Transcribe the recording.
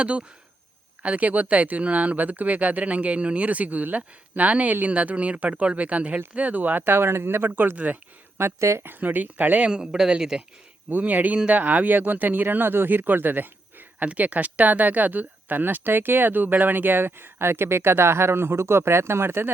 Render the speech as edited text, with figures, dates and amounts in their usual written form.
ಅದು ಅದಕ್ಕೆ ಗೊತ್ತಾಯಿತು, ಇನ್ನು ನಾನು ಬದುಕಬೇಕಾದರೆ ನನಗೆ ಇನ್ನು ನೀರು ಸಿಗುವುದಿಲ್ಲ, ನಾನೇ ಎಲ್ಲಿಂದಾದರೂ ನೀರು ಪಡ್ಕೊಳ್ಬೇಕಂತ ಹೇಳ್ತದೆ. ಅದು ವಾತಾವರಣದಿಂದ ಪಡ್ಕೊಳ್ತದೆ. ಮತ್ತು ನೋಡಿ, ಕಳೆ ಬುಡದಲ್ಲಿದೆ, ಭೂಮಿ ಅಡಿಯಿಂದ ಆವಿಯಾಗುವಂಥ ನೀರನ್ನು ಅದು ಹೀರ್ಕೊಳ್ತದೆ. ಅದಕ್ಕೆ ಕಷ್ಟ ಆದಾಗ ಅದು ತನ್ನಷ್ಟಕ್ಕೆ ಅದು ಬೆಳವಣಿಗೆ, ಅದಕ್ಕೆ ಬೇಕಾದ ಆಹಾರವನ್ನು ಹುಡುಕುವ ಪ್ರಯತ್ನ ಮಾಡ್ತದೆ.